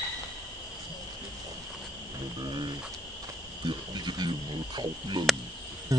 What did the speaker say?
ផ្ទះនេះរៀងមើលថោកលើ។